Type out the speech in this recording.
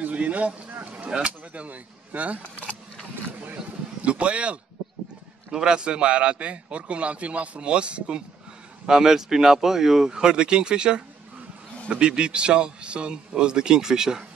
Urină? Ia să vedem noi. Ha? După el. Nu vrea să se mai arate. Oricum l-am filmat frumos, cum a mers prin apă. You heard the kingfisher? The beep beep sound was the kingfisher.